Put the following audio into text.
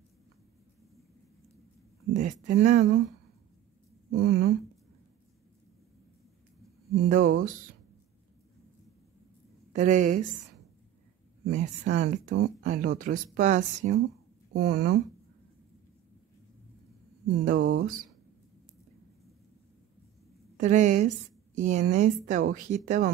De este lado, 1, 2, 3, me salto al otro espacio, 1, 2, 3, y en esta hojita vamos.